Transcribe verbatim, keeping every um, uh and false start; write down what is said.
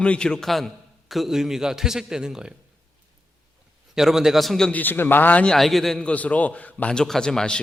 기록한 그 의미가 퇴색되는 거예요. 여러분, 내가 성경 지식을 많이 알게 된 것으로 만족하지 마시고.